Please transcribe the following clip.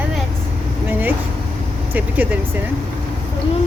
Evet. Melek, tebrik ederim seni. Sonunda.